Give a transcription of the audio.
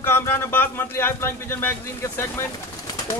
Kamran Abbas monthly high flying pigeon magazine के segment.